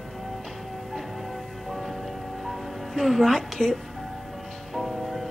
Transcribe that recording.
You were right, Kip.